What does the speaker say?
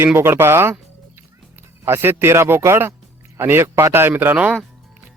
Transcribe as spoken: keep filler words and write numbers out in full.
तीन बोकड पहा, असे तेरा बोकड आणि एक पाटा आहे मित्रांनो.